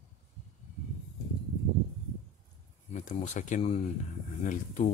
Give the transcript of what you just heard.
Metemos aquí en el tubo.